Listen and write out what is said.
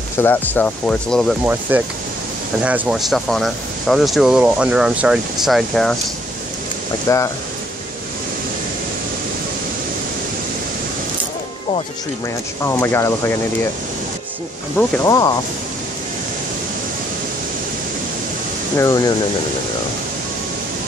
To that stuff where it's a little bit more thick and has more stuff on it. So I'll just do a little underarm side cast like that. Oh, it's a tree branch. Oh my God, I look like an idiot. I broke it off. No, no, no, no, no, no, no.